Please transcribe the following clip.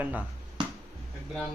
না।